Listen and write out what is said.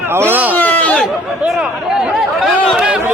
அவ்வளவுதான்.